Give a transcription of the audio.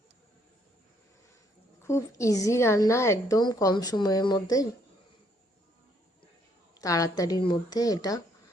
খুব ইজি রান্না, একদম কম সময়ের মধ্যে, তাড়াতাড়ির মধ্যে এটা।